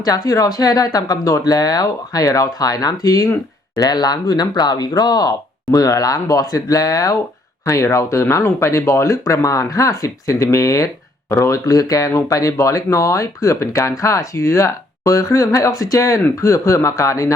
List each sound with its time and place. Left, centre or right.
0.0 s speech: left